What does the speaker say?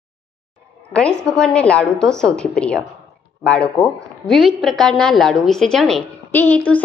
ગણેશ ભગવાનને લાડુ તો સૌથી પ્રિય. બાળકો વિવિધ પ્રકારના લાડુ વિશે જાણે તે હેતુ.